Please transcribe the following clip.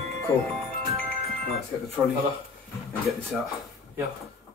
Cool. Right, let's get the trolley and get this out. Yeah.